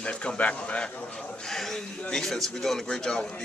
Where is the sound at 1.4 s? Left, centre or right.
Centre.